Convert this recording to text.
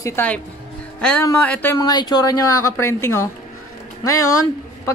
Type. Ayan, ito yung mga itsura niya mga ka-printing oh. Ngayon, pag